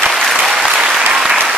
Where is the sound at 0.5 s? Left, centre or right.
Centre.